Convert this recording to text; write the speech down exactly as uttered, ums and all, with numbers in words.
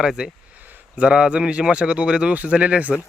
करायचं आहे. जरा जमिनीची मशागत वगैरे जर व्यवस्थित झालेली असेल.